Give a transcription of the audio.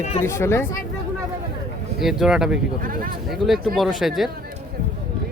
35 হলে এই জোড়াটা বিক্রি করতে চাচ্ছেন। এগুলো একটু বড় সাইজের।